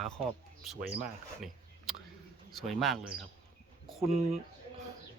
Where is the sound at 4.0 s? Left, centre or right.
Right.